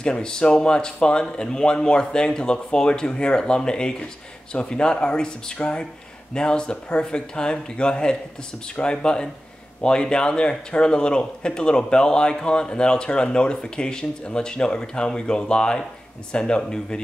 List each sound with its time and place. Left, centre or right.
0.0 s speech: centre